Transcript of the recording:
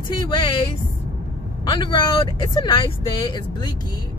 T-Ways on the road. It's a nice day. It's bleaky.